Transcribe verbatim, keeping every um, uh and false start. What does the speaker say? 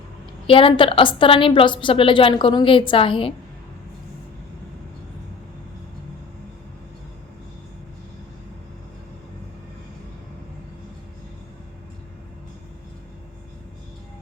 यानंतर अस्तर आणि ब्लाऊज पीस आपल्याला जॉईन करून घ्यायचं आहे.